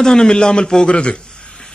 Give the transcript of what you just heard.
சமாதானம் இல்லாமல் போகிறது.